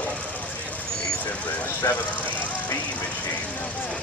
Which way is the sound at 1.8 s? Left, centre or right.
Left.